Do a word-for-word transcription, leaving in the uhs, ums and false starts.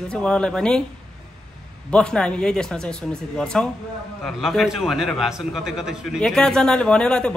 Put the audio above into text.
उहाँहरूलाई पनि बस्न हामी यही देशमा चाहिँ सुनिश्चित गर्छौँ। तर लखेट्छौँ भनेर भाषण कतै कतै सुनिन्छ। एकाजनाले भन्यो होला त्यो।